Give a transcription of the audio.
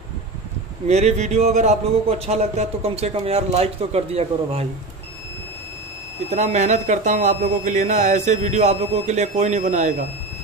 मेरे वीडियो अगर आप लोगों को अच्छा लगता है तो कम से कम यार लाइक तो कर दिया करो भाई। इतना मेहनत करता हूँ आप लोगों के लिए ना, ऐसे वीडियो आप लोगों के लिए कोई नहीं बनाएगा।